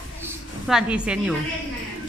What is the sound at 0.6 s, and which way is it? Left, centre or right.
Speech, centre.